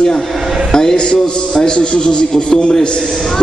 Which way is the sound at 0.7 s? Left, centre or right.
Centre.